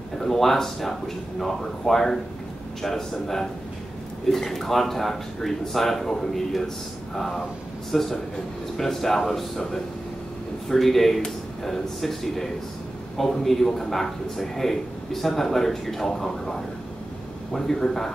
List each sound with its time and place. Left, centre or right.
0.2 s speech: centre